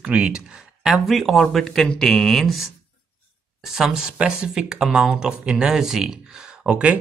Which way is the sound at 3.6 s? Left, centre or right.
Centre.